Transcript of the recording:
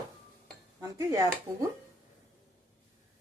మనకి యాప పువ్వు.